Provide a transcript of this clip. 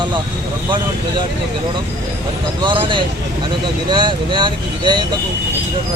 బ్రహ్మాండమైన మెజార్టీతో గెలవడం, మరి తద్వారానే ఆయన యొక్క వినయానికి విధేయతకు వచ్చినటువంటి.